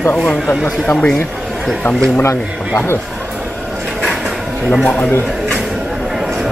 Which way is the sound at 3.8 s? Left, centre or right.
Centre.